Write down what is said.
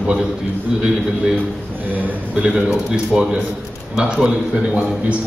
Project is really believer of this project. And actually, if anyone in this